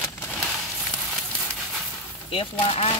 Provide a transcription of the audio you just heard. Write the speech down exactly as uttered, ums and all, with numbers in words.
F Y I.